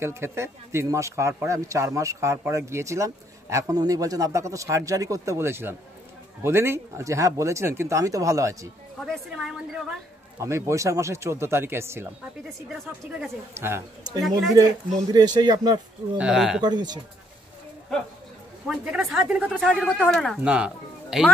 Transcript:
খেতে 3 মাস খাওয়ার পরে, আমি 4 মাস খাওয়ার পরে গিয়েছিলাম। এখন উনি বলছেন আপনাকে তো সার্জারি করতে বলেছিলাম, বলেনি? যে হ্যাঁ বলেছিলেন, কিন্তু আমি তো ভালো আছি। কবে এসেছিলেন মায়ের মন্দিরে বাবা? আমি বৈশাখ মাসের 14 তারিখে এসেছিলাম। আর পেটের সিদ্ধরা সব ঠিক হয়ে গেছে? হ্যাঁ। এই মন্দিরে এসেই আপনার উপকার হয়েছে? যেখানে 7 দিন করতে সার্জারি করতে হলো না? না। এই।